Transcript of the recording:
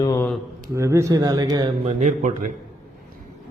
ನೀವು ABC ನಾಲೆಗೆ ನೀರು ಕೊಟ್ರಿ.